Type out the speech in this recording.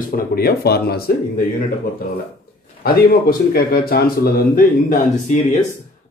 Use பண்ணக்கூடிய formulas இந்த யூனிட்டை பொறுத்தளவில். அதிகமாக கொஸ்டின் கேட்க சான்ஸ் உள்ளது வந்து இந்த 5 சீரியஸ்.